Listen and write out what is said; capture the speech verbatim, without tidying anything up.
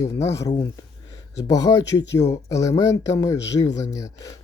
На ґрунт, збагачують його елементами живлення.